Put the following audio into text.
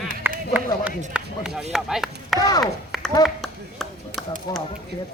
เบิ่งแล้วว่าสิ เราดีเราไป 9-6ตะกร้อเพิ่งเสีย